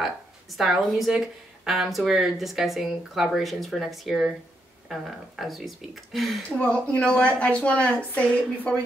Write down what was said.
Style of music. So we're discussing collaborations for next year as we speak. Well, you know what? I just want to say before we